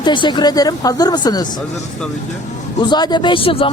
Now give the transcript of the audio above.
Teşekkür ederim. Hazır mısınız? Hazırız tabii ki. Uzayda 5 yıl zaman